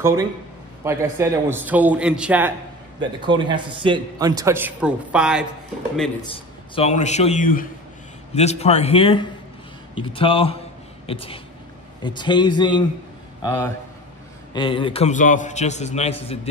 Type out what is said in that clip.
Coating. Like I said, I was told in chat that the coating has to sit untouched for 5 minutes. So I want to show you this part here. You can tell it's hazing, and it comes off just as nice as it did.